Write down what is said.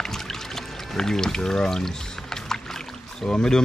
Reduce the rawness. So I do.